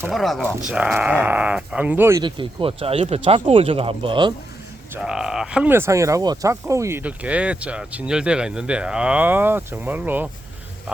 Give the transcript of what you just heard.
소보로하고. 자, 방도 이렇게 있고, 자, 옆에 잡곡을 제가 한번, 자, 항매상이라고 잡곡이 이렇게, 자, 진열대가 있는데, 아, 정말로.